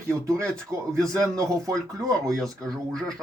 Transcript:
Турецького візенного фольклору, я скажу, уже.